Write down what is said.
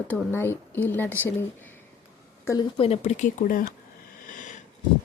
ఉన్నాయి. ఈనాటి శని తొలగిపోయినప్పటికీ కూడా.